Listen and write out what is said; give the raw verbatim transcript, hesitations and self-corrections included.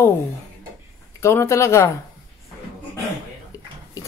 Ikaw na talaga.